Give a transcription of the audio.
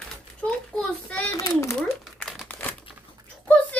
초코 세링 볼? 초코.